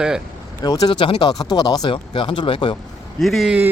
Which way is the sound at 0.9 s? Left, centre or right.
Left.